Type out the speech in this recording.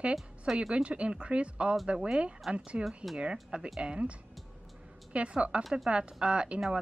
Okay, so you're going to increase all the way until here at the end. Okay, so after that, in our